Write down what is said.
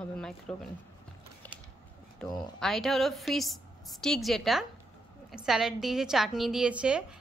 হবে মাইক্রোওভেন। তো আর এটা হলো ফিশ স্টিক, যেটা স্যালাড দিয়েছে, চাটনি দিয়েছে।